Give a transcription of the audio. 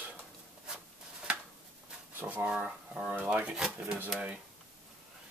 So far, I really like it. It is a